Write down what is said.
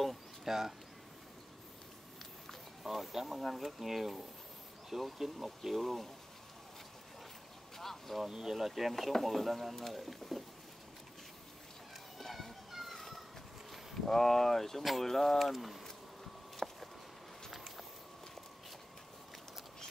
Dạ. Rồi cảm ơn anh rất nhiều. Số 9 1 triệu luôn. Rồi như vậy là cho em số 10 lên anh ơi. Rồi số 10 lên.